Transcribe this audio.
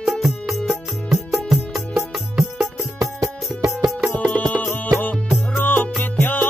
ओ रोके।